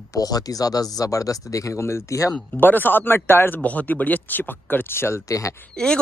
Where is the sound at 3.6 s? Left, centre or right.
Left.